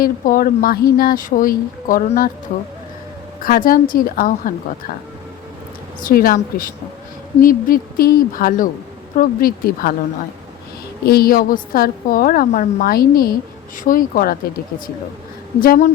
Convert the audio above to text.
এরপর মাহিনা সই করণার্থ খাজাঞ্চির আহ্বান কথা। শ্রীরামকৃষ্ণ, নিবৃত্তিই ভালো, প্রবৃত্তি ভালো নয়। এই অবস্থার পর আমার মাইনে সই করাতে ডেকেছিল। যেমন।